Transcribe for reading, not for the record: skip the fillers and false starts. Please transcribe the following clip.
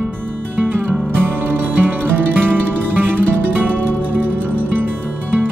(no speech)